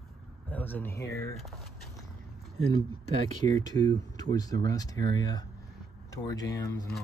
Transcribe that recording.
That was in here. And back here too, towards the rust area, door jambs and all.